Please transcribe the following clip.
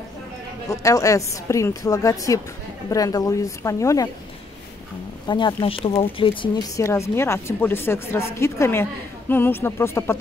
LS принт, логотип бренда Луиза Спаньоли. Понятно, что в аутлете не все размеры, а тем более с экстра скидками. Ну, нужно просто.